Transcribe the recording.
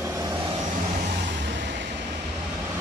(no speech)